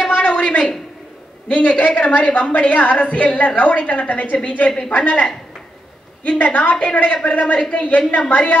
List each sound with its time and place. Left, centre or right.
0.0 s a sound: left
1.5 s a woman's voice: left
6.2 s a woman's voice: left